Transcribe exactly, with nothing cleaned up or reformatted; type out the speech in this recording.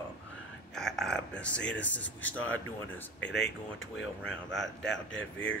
I, I've been saying this since we started doing this. It ain't going twelve rounds. I doubt that very.